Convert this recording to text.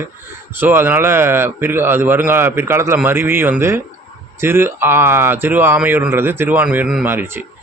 So அதனால் அது பிற்காலத்தில் மருவி வந்து திரு ஆமையூர்ன்றது திருவான்மியூர்னு மாறிடுச்சு.